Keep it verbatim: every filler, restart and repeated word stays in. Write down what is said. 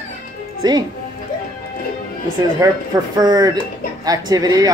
See? This is her preferred activity.